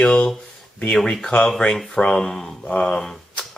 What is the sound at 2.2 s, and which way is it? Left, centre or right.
Speech, centre.